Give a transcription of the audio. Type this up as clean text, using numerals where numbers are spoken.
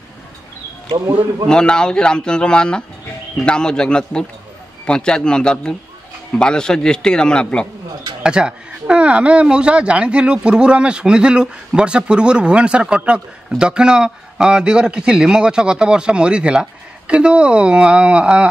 ମୋ ନାଁ ହେଉଛି ରାମଚନ୍ଦ୍ର ମହାନା, ଗ୍ରାମ ଜଗନ୍ନାଥପୁର, ପଞ୍ଚାୟତ ମନ୍ଦାରପୁର, ବାଲେଶ୍ୱର ଡିଷ୍ଟ୍ରିକ୍ଟ, ରେମୁଣା ବ୍ଲକ। ଆଚ୍ଛା, ଆମେ ମଉସା ଜାଣିଥିଲୁ ପୂର୍ବରୁ, ଆମେ ଶୁଣିଥିଲୁ ବର୍ଷେ ପୂର୍ବରୁ ଭୁବନେଶ୍ୱର କଟକ ଦକ୍ଷିଣ ଦିଗରେ କିଛି ଲିମ ଗଛ ଗତ ବର୍ଷ ମରିଥିଲା, କିନ୍ତୁ।